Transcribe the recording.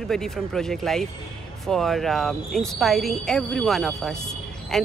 Everybody from Project Life for inspiring every one of us. And